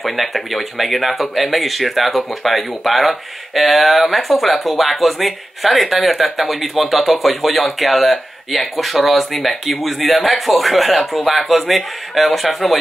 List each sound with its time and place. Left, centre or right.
0.0 s speech: centre